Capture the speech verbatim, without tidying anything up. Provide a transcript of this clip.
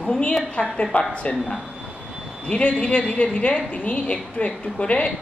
ঘুমিয়ে থাকতে পারছেন না। ধীরে ধীরে ধীরে ধীরে তিনি একটু একটু করে।